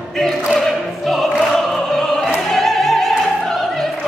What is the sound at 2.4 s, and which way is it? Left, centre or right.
Music, centre.